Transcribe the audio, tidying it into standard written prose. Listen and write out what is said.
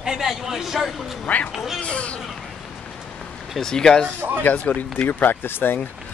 Hey man, you want a shirt? Okay, so you guys go to do your practice thing.